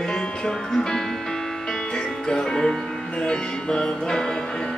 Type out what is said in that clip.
局変化もないまま。